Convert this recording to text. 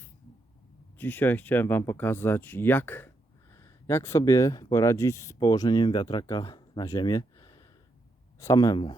Dzisiaj chciałem Wam pokazać, jak sobie poradzić z położeniem wiatraka na ziemię samemu.